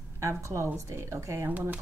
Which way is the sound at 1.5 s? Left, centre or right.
Right.